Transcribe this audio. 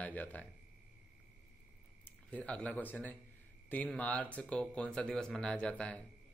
जाता है। फिर अगला क्वेश्चन है, 3 मार्च को कौन सा दिवस मनाया जाता है?